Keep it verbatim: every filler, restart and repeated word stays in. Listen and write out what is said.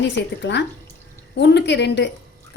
சேர்த்துக்கலாம். ஒன்றுக்கு ரெண்டு.